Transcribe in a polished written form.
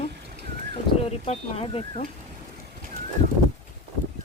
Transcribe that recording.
ಒಂಚೂರು ರಿಪೋರ್ಟ್ ಮಾಡಬೇಕು.